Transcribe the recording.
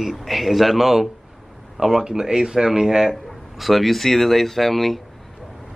Hey, as I know, I'm rocking the Ace Family hat. So if you see this Ace Family,